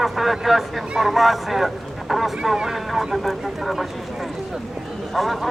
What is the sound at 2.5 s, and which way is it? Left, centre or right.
Speech, centre.